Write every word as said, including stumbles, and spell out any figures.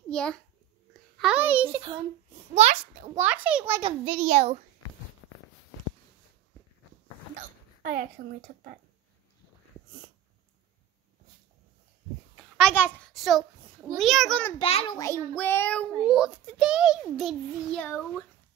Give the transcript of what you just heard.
Yeah. How are you? This one? Watch, watch it like a video. I accidentally took that. Alright, guys, so we are going to battle a werewolf today video.